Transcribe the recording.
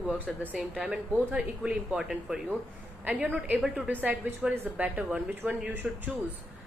Works at the same time, and both are equally important for you, and you're not able to decide which one is the better one, which one you should choose.